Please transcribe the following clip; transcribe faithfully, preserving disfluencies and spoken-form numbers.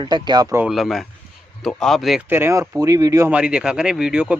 है, क्या प्रॉब्लम है। तो आप देखते रहें और पूरी वीडियो हमारी देखा करें। वीडियो को।